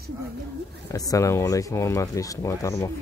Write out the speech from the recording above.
Assalomu alaykum, hurmatli ijtimoiy tarmoq.